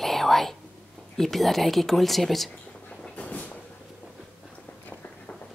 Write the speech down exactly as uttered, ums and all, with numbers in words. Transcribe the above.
Laver I? I bider da ikke i gulvtæppet.